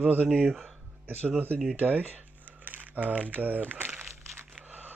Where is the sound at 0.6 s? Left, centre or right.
Right.